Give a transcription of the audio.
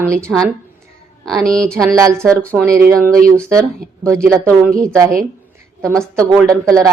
चांगली छान आणि छान लालसर सोनेरी रंग येऊस तर भजीला तळून घ्यायचं आहे. तर मस्त गोल्डन कलर.